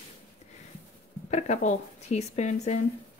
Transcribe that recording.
Put a couple teaspoons in.